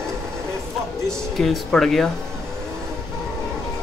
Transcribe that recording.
Case पड़ गया।